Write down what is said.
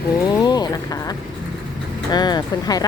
นี่นะคะ คนไทย